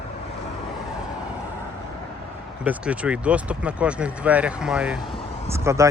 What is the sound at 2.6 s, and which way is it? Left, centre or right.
Speech, centre.